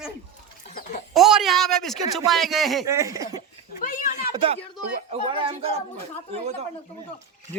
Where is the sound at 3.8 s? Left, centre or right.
Left.